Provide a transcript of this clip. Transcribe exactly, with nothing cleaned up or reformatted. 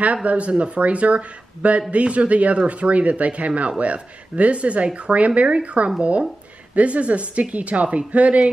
Have those in the freezer, but these are the other three that they came out with. This is a cranberry crumble. This is a sticky toffee pudding.